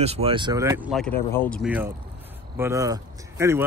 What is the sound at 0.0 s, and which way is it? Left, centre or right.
Speech, right.